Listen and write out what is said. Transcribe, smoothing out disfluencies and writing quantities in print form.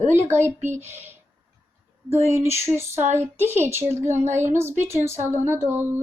Öyle garip bir görünüşe sahipti ki çılgınlarımız bütün salona.